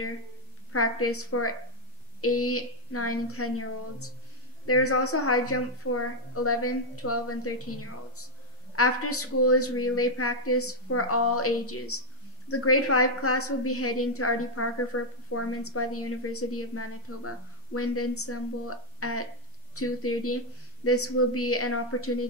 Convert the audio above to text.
Practice for 8, 9, and 10-year-olds. There is also high jump for 11, 12, and 13-year-olds. After school is relay practice for all ages. The grade 5 class will be heading to R.D. Parker for a performance by the University of Manitoba Wind Ensemble at 2:30. This will be an opportunity.